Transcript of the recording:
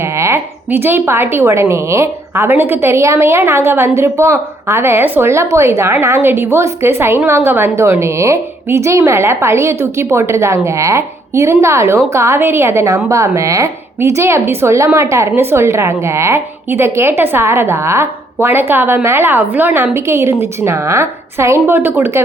விஜய் பாட்டி உடனே, அவனுக்கு தெரியாமையா நாங்கள் வந்திருப்போம், அவன் சொல்ல போய் தான் நாங்கள் டிவோர்ஸ்க்கு சைன் வாங்க வந்தோன்னு விஜய் மேலே பழிய தூக்கி போட்டிருந்தாங்க. இருந்தாலும் காவேரி அதை நம்பாம விஜய் அப்படி சொல்ல மாட்டாருன்னு சொல்கிறாங்க. இதை கேட்ட சாரதா, உனக்கு அவன் மேலே அவ்வளோ நம்பிக்கை இருந்துச்சுன்னா சைன் போட்டு கொடுக்க.